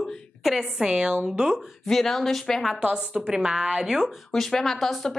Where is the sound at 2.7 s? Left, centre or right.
Centre.